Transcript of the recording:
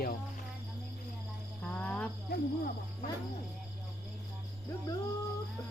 ครับ ยังอยู่เมื่อบอก ดึกดึก